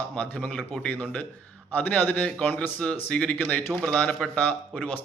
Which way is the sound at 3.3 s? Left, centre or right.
Left.